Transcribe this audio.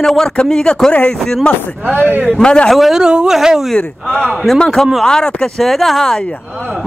Warka miiga korahaysiin mase? Madaxweynuhu wuxuu yidhi nimanka mucaaradka sheegahaaya.